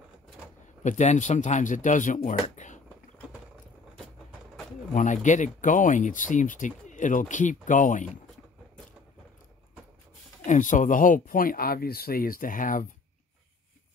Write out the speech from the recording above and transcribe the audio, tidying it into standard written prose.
But then sometimes it doesn't work. When I get it going, it seems to, it'll keep going. And so the whole point, obviously, is to have